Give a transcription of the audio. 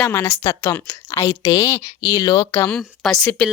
మనస్తత్వం. అయితే ఈ లోకం పసిపిల్ల.